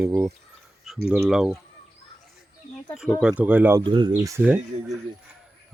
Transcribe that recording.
নেব। সুন্দর লাউ, থোকায় থোকায় লাউ ধরে রয়েছে।